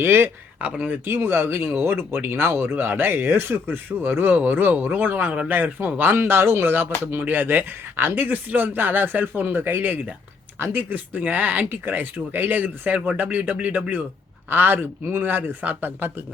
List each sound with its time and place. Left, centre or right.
0.0 s speech: right
0.6 s speech: centre
1.0 s speech: right